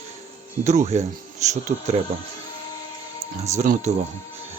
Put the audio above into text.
Друге, що тут треба звернути увагу.